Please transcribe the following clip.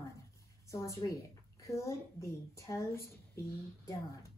So let's read it. Could the toast be done?